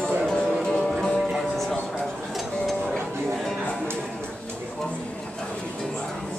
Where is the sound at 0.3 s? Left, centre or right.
Centre.